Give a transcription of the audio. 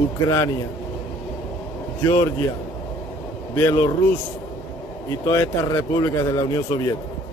Ucrania, Georgia, Bielorrusia y todas estas repúblicas de la Unión Soviética.